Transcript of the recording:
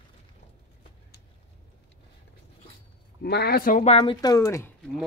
Mã số 34 này.